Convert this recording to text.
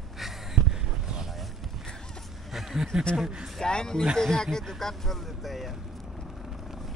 Time नीचे जाके दुकान खोल देता है यार।